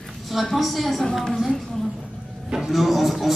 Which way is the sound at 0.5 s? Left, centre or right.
Centre.